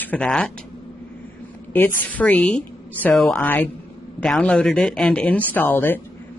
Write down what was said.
For that. It's free, so I downloaded it and installed it.